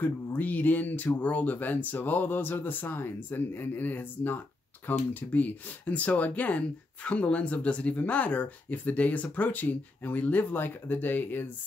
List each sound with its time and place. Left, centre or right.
0.0 s speech: left